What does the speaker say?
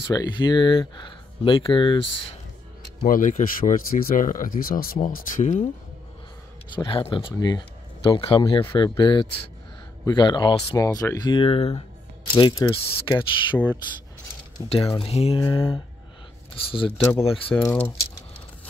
Right here, Lakers, more Lakers shorts. Are these all smalls too? That's what happens when you don't come here for a bit. We got all smalls right here. Lakers sketch shorts down here. This is a double XL.